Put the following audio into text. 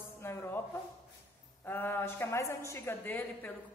Na Europa. Acho que a mais antiga dele, pelo